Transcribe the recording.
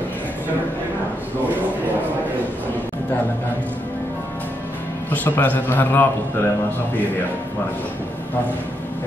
Täällä päin. Tuossa pääset vähän raaputtelemaan safiiria, Markus. No.